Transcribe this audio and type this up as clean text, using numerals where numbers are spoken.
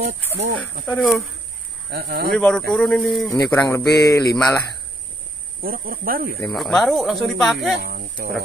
Bu. Aduh. Ini baru turun ini. Ini kurang lebih 5 lah. Urek-urek baru ya? 5 Baru langsung dipakai. Mantap.